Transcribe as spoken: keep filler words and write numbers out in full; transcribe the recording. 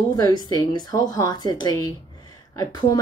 All those things wholeheartedly. I pour